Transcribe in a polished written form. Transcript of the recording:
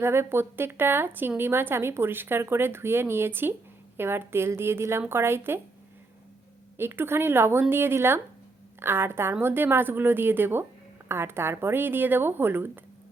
এভাবে প্রত্যেকটা চিংড়ি মাছ আমি পরিষ্কার করে ধুয়ে নিয়েছি। এবার তেল দিয়ে দিলাম কড়াইতে, একটুখানি লবণ দিয়ে দিলাম, আর তার মধ্যে মাছগুলো দিয়ে দেব, আর তারপরেই দিয়ে দেব হলুদ।